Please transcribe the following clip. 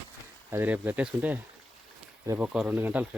అది రేపు కట్టేసుకుంటే రేపు ఒక 2 గంటలు.